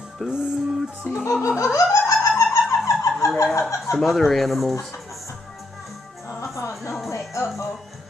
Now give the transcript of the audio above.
Bootsy. Some other animals. Oh, no way. Uh-oh.